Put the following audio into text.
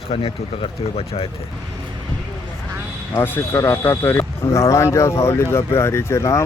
का नेतृत्व करते हुए बचाए थे. नाशिककर आता तरी झाडांच्या सावलीत जपे हरीचे नाम.